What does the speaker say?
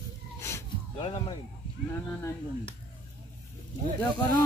জলে নামবে না কিন্তু। না না না, ভিডিও করো।